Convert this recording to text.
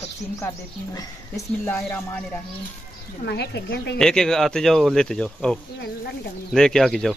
तकसीम कर देती हूँ। बिस्मिल्लाहिर्रहमानिर्रहीम। एक एक आते जाओ, लेते जाओ, आओ लेके आके जाओ।